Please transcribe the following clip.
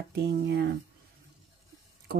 Ating